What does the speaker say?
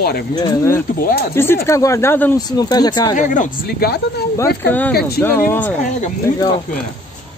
Viu? É, né? Muito boa. E se ficar guardada, não perde a carga? Não, desligada não. Bacana, vai ficar quietinha ali, não descarrega. Muito legal. Bacana.